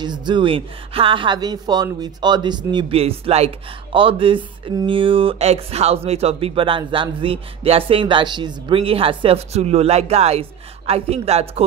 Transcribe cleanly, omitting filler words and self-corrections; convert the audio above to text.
She's doing, her having fun with all these newbies, like all these new ex-housemates of Big Brother and Mzansi. They are saying that she's bringing herself too low. Like, guys, I think that